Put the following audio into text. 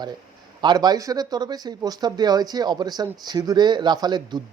আর বায়ুসেনার তরফে সেই প্রস্তাব দেওয়া হয়েছে অপারেশন সিঁদুরে রাফালের।